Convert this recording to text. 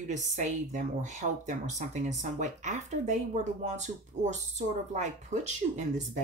You to save them or help them or something in some way after they were the ones who or sort of like put you in this bad.